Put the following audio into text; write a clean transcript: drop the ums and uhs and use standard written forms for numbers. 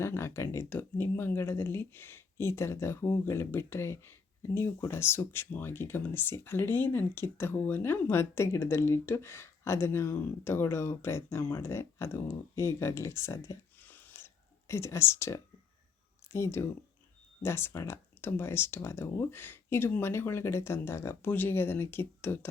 ನಾನು ಕಂಡಿದ್ದು. ನಿಮ್ಮ ಅಂಗಳದಲ್ಲಿ ಈ ಥರದ ಹೂವುಗಳು ಬಿಟ್ಟರೆ ನೀವು ಕೂಡ ಸೂಕ್ಷ್ಮವಾಗಿ ಗಮನಿಸಿ. ಆಲ್ರೆಡಿ ನಾನು ಕಿತ್ತ ಹೂವನ್ನು ಮತ್ತೆ ಗಿಡದಲ್ಲಿಟ್ಟು ಅದನ್ನು ತಗೊಳ್ಳೋ ಪ್ರಯತ್ನ ಮಾಡಿದೆ, ಅದು ಹೇಗಾಗ್ಲಿಕ್ಕೆ ಸಾಧ್ಯ? ಇದು ಅಷ್ಟು. ಇದು ದಾಸವಾಳ ತುಂಬ ಇಷ್ಟವಾದ ಹೂವು. ಇದು ಮನೆ ಒಳಗಡೆ ತಂದಾಗ ಪೂಜೆಗೆ ಅದನ್ನು ಕಿತ್ತು.